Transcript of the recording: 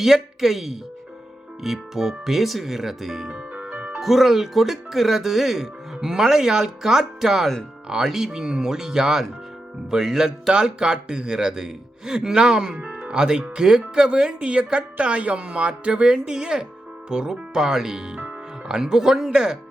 இயற்கை இப்போ பேசுகிறது, குரல் கொடுக்கிறது. மழையால், காற்றால், அழிவின் மொழியால், வெள்ளத்தால் காட்டுகிறது. நாம் அதை கேட்க வேண்டிய கட்டாயம், மாற்ற வேண்டிய பொறுப்பாளி. அன்பு கொண்ட.